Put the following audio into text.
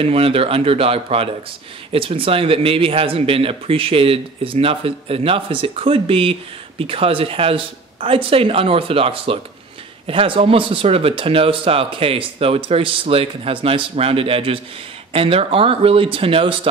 One of their underdog products. It's been something that maybe hasn't been appreciated enough as it could be because it has, I'd say, an unorthodox look. It has almost a sort of a tonneau style case, though it's very slick and has nice rounded edges. And there aren't really tonneau style.